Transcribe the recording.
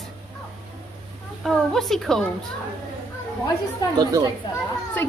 Oh, what's he called? Why is he standing on his legs like that? So